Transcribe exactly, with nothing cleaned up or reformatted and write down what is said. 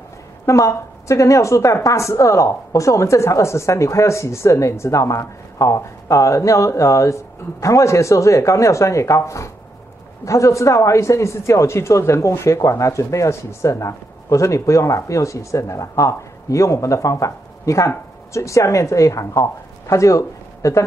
那么这个尿素氮八十二了，我说我们正常二十三，你快要洗肾了，你知道吗？好，呃尿呃糖化血色素也高，尿酸也高。他说知道啊，医生医师叫我去做人工血管啊，准备要洗肾啊。我说你不用了，不用洗肾的啦啊，你用我们的方法，你看最下面这一行哈，他就呃。